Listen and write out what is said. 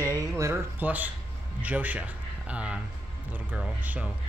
Litter plus Josha, little girl. So.